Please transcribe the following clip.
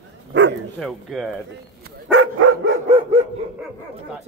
You're so good.